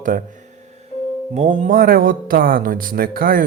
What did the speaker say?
Мов марево тануть, зникають.